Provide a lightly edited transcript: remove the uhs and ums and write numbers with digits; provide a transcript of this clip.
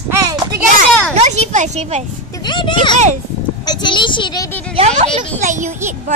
Hey, together. No, she first. She first. Together. She first. Actually, she ready. Your mouth looks like you eat.